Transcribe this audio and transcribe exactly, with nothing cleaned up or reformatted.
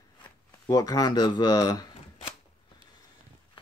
What kind of uh,